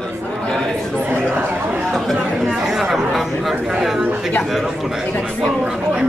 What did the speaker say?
Yeah, I'm kind of picking that up when I walk around the